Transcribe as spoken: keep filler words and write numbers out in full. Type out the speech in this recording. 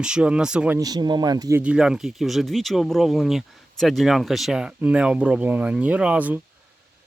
Що на сьогоднішній момент є ділянки, які вже двічі оброблені. Ця ділянка ще не оброблена ні разу.